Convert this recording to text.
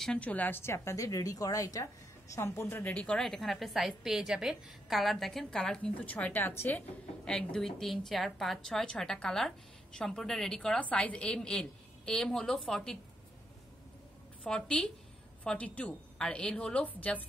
চলে আসছে আপনাদের রেডি করা, এটা সম্পূর্ণ রেডি করা। এটা এখানে আপনি সাইজ পেয়ে যাবেন। কালার দেখেন, কালার কিন্তু 6টা আছে, 1 2 3 4 5 6, 6টা কালার, সম্পূর্ণ রেডি করা। Size M L, M হলো 40, 40, 42 আর এল হলো জাস্ট।